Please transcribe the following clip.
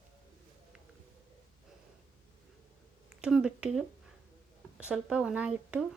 ತುಂಬಿಟ್ಟು ಸ್ವಲ್ಪ ಒಣ ಹಿಟ್ಟು.